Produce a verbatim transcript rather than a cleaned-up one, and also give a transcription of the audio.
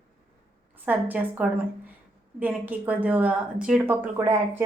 Serve చేసుకోవడమే. దీనికి కొద్దిగా జీడిపప్పులు కూడా యాడ్.